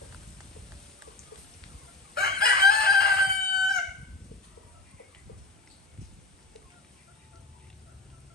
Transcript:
(no speech)